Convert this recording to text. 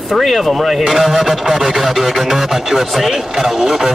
Three of them right here. You know what? That's probably a good idea. Go north on 207. See? Kind of loop.